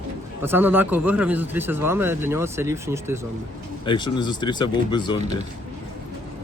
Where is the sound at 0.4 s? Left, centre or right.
Centre.